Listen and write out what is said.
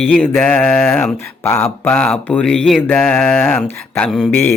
புரியுதா பாப்பா புரியுதா தம்பி?